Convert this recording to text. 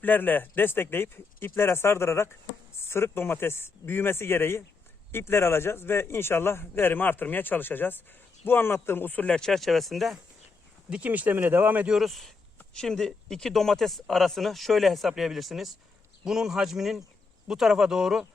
İplerle destekleyip iplere sardırarak sırık domates büyümesi gereği ipler alacağız ve inşallah verimi artırmaya çalışacağız. Bu anlattığım usuller çerçevesinde dikim işlemine devam ediyoruz. Şimdi iki domates arasını şöyle hesaplayabilirsiniz. Bunun hacminin bu tarafa doğru.